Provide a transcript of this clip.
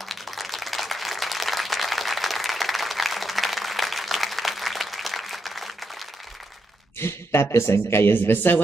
Ta piosenka jest wesoła.